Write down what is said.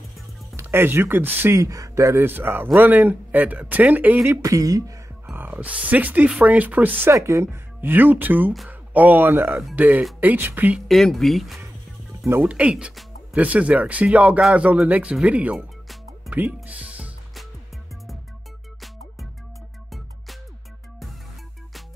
As you can see, that is running at 1080p, 60 frames per second, YouTube on the HP Envy Note 8. This is Eric. See y'all guys on the next video. Peace.